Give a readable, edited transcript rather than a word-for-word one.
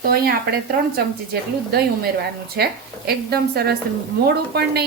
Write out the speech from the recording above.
તો અહીંયા આપણે 3 ચમચી જેટલું દહીં ઉમેરવાનું છે. એકદમ સરસ મોડું પણ નહીં.